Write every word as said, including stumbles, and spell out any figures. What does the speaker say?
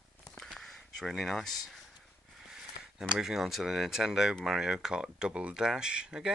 It's really nice. Then moving on to the Nintendo Mario Kart Double Dash. Again.